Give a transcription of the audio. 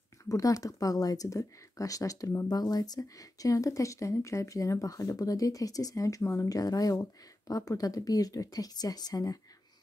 Burada artıq bağlayıcıdır. Qarşılaşdırma bağlayıcısı. Kənarda tək dayanıb gəlib gedənə baxırdı. Bu da deyir, təkcə sənə gümanım gəlir, ay oğul. Bax, burada da 1, 4, təkcə sənə.